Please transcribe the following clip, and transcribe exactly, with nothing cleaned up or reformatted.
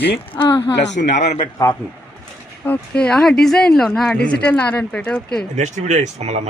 ఆహా. Plus Narayanpet cotton. Okay, ఆహా, design లోనా? Digital Narayanpet, okay. Next video ఇస్తాం మళ్ళీ.